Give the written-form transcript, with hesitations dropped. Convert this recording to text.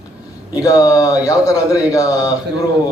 ಈಗ ಯಾವ ಥರ ಅಂದರೆ, ಈಗ ಇವರು.